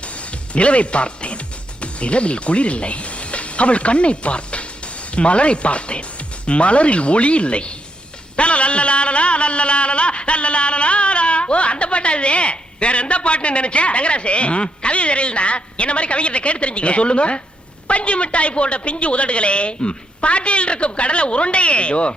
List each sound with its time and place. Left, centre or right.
0.0 s music: left
5.1 s a woman's voice: left
8.4 s a sound: left
17.8 s a woman's voice: left